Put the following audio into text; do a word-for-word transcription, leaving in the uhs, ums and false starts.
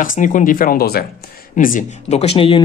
خصني يكون différent de zéro. مزيان. Donc شنو هي؟